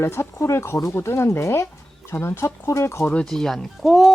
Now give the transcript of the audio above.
원래 첫 코를 거르고 뜨는데 저는 첫 코를 거르지 않고